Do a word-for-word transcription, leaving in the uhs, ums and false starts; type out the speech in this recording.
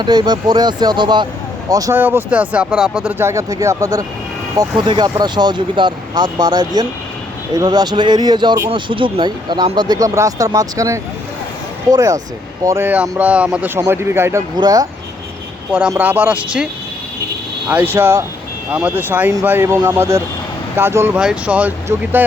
এইভাবে পড়ে আছে অথবা অসহায় অবস্থায় আছে, আপনারা আপনাদের জায়গা থেকে, আপনাদের পক্ষ থেকে আপনারা সহযোগিতার হাত বাড়ায় দিন। এইভাবে আসলে এড়িয়ে যাওয়ার কোনো সুযোগ নাই, কারণ আমরা দেখলাম রাস্তার মাঝখানে পড়ে আছে। পরে আমরা আমাদের সময় টিভি গাড়িটা ঘুরায় পরে আমরা আবার আসছি। আয়সা আমাদের শাহিন ভাই এবং আমাদের কাজল ভাইয়ের সহযোগিতায়।